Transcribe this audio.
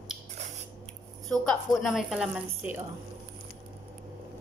Suka po na may kalamansi, oh.